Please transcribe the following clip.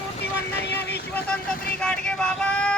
वंदनीय विश्वसंत श्री गाडगे बाबा.